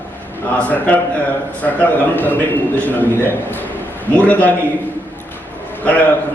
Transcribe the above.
ಸರ್ಕಾರದ ಗಮನ ತರಬೇಕೆಂಬ ಉದ್ದೇಶ ನಮಗಿದೆ. ಮೂರನೇದಾಗಿ.